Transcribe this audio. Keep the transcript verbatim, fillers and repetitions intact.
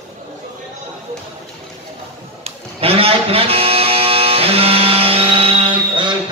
Time out, ref. Time out. All.